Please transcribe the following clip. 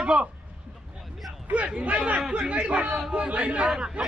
Go.